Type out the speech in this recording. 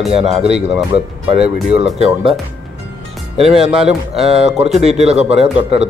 ഞാൻ ആഗ്രഹിക്കുന്നത്. നമ്മുടെ പഴയ വീഡിയോകളിലൊക്കെ ഉണ്ട്. എനിവേ, എന്നാലും കുറച്ച് ഡീറ്റെയിലൊക്കെ പറയാം. തൊട്ടടുത്ത്.